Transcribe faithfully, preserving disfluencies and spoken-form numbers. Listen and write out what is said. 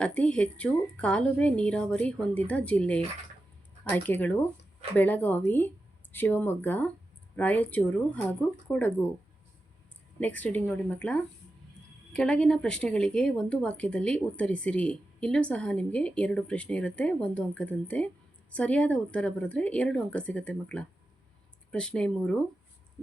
ಅತಿ ಹೆಚ್ಚು ಕಾಲುವೆ ನೀರಾವರಿ ಹೊಂದಿದ ಜಿಲ್ಲೆ? ಆಯ್ಕೆಗಳು ಬೆಳಗಾವಿ, ಶಿವಮೊಗ್ಗ, ರಾಯಚೂರು ಹಾಗೂ ಕೊಡಗು. ನೆಕ್ಸ್ಟ್ ರೀಡಿಂಗ್ ನೋಡಿ ಮಕ್ಕಳ. ಕೆಳಗಿನ ಪ್ರಶ್ನೆಗಳಿಗೆ ಒಂದು ವಾಕ್ಯದಲ್ಲಿ ಉತ್ತರಿಸಿರಿ. ಇಲ್ಲೂ ಸಹ ನಿಮಗೆ ಎರಡು ಪ್ರಶ್ನೆ ಇರುತ್ತೆ, ಒಂದು ಅಂಕದಂತೆ. ಸರಿಯಾದ ಉತ್ತರ ಬರೆದ್ರೆ ಎರಡು ಅಂಕ ಸಿಗುತ್ತೆ ಮಕ್ಕಳ. ಪ್ರಶ್ನೆ ಮೂರು.